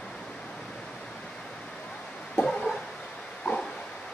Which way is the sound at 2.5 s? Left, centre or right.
Centre.